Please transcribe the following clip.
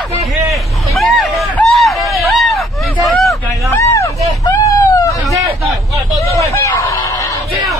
停車！停車！停車！